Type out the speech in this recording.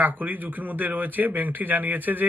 চাকরি ঝুঁকির মধ্যে রয়েছে। ব্যাংকটি জানিয়েছে যে